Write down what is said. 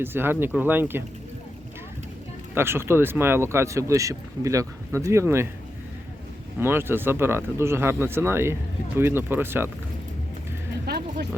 Ці гарні, кругленькі. Так що хто десь має локацію ближче біля Надвірної, можете забирати. Дуже гарна ціна і відповідно поросятка.